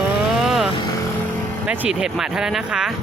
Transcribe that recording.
อ แม่ฉีดเห็บหมัดให้แล้วนะคะ